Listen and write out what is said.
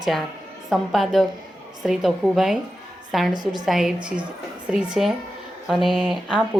4. સંપાદક શ્રી તખુભાઈ સાંડસુર સાહેબ શ્રી છે અને આ.